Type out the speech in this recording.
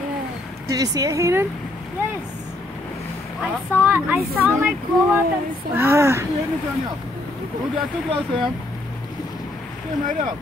Did you see it, Hayden? Yes. I saw it like blow up and Don't get too close to him. Came right up.